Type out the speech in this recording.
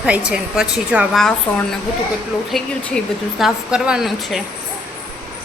થાય છે ને પછી જો આ વાસણ ને બધું કેટલું થઈ ગયું છે, એ બધું સાફ કરવાનું છે.